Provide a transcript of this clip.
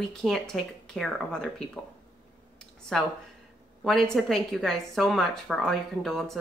We can't take care of other people. So wanted to thank you guys so much for all your condolences.